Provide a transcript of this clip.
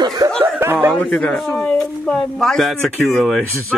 Oh, look at that. That's a cute relationship.